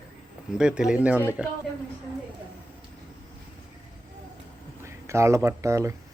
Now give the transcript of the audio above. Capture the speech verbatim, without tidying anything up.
అంతే, తెలియదే ఉంది ఇక. కాళ్ళ పట్టాలు.